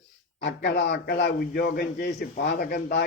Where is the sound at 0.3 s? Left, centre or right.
Left.